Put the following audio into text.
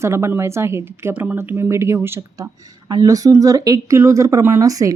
मसाला बनवायचा आहे तितक्या प्रमाणात तुम्ही मीठ घेऊ शकता. आणि लसूण जर 1 किलो जर प्रमाण असेल.